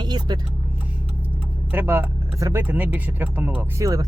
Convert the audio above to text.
Іспит. Треба зробити не більше трьох помилок. Сіли в